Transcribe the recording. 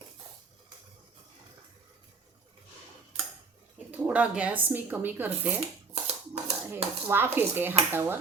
हे थोडा गॅस मी कमी करते, मला हे वाफ येते हातावर.